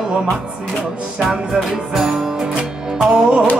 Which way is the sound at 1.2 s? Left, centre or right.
Centre.